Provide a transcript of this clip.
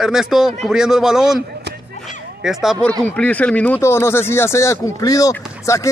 Ernesto cubriendo el balón. Está por cumplirse el minuto, no sé si ya se haya cumplido. Saque.